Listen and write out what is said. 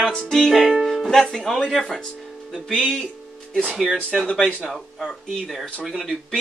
Now it's D, A. But that's the only difference. The B is here instead of the bass note, or E there. So we're going to do